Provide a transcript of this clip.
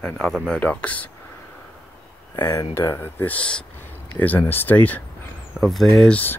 And other Murdochs. And this is an estate of theirs.